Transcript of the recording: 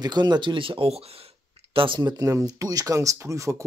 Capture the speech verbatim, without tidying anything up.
Wir können natürlich auch das mit einem Durchgangsprüfer gucken.